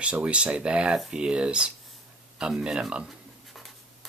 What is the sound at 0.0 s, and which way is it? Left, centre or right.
Speech, right.